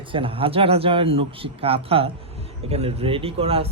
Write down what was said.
দেখছেন হাজার হাজার নকশি কাঁথা এখানে রেডি করা আছে।